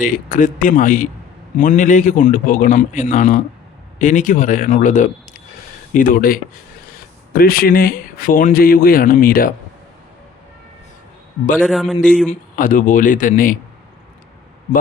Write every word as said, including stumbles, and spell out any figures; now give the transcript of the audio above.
കൃത്യമായി മുന്നിലേക്ക് കൊണ്ടുപോകണം എന്നാണ് എനിക്ക് പറയാനുള്ളത്. ഇതോടെ കൃഷിനെ ഫോൺ ചെയ്യുകയാണ് മീര. ബലരാമന്റെയും അതുപോലെ തന്നെ.